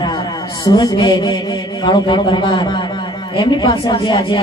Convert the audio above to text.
સુરજબેન કાળુભાઈ પરમાર, એમની પાછળ જે આજે.